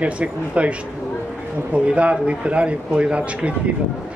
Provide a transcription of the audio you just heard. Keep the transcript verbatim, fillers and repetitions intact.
Quer dizer que um texto com qualidade literária, qualidade descritiva,